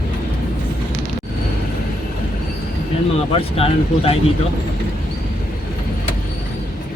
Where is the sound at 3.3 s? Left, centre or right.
Centre.